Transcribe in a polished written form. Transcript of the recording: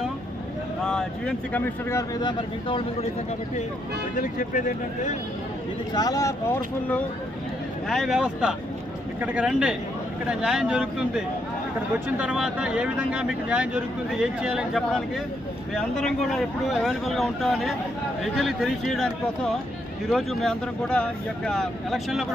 GVMC commissioner గారి మీద మరి మిగతా వాళ్ళ మీద కూడా వేసాం. కాబట్టి ప్రజలకు చెప్పేది ఏంటంటే ఇది చాలా పవర్ఫుల్ న్యాయ వ్యవస్థ. ఇక్కడికి రండి, ఇక్కడ న్యాయం జరుగుతుంది. ఇక్కడికి వచ్చిన తర్వాత ఏ విధంగా మీకు న్యాయం జరుగుతుంది, ఏం చేయాలని చెప్పడానికి మేము అందరం కూడా ఎప్పుడూ అవైలబుల్గా ఉంటామని ప్రజలకు తెలియచేయడానికి కోసం ఈరోజు మేమందరం కూడా ఈ యొక్క ఎలక్షన్లో కూడా.